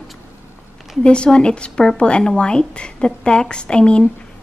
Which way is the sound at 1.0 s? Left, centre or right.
Centre.